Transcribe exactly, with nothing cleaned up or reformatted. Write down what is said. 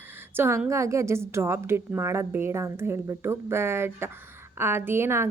So ಹಾಗಾಗಿ I just dropped it, ಮಾಡೋದು ಬೇಡ ಅಂತ ಹೇಳಿಬಿಟ್ಟು. ಬಟ್ ಅದೇನಾಗ.